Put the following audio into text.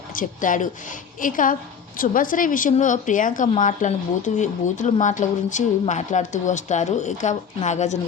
చెప్తాడు. ఇక శుభశ్రీ విషయంలో ప్రియాంక మాటలను బూతుల మాటల గురించి మాట్లాడుతూ వస్తారు ఇక నాగార్జున.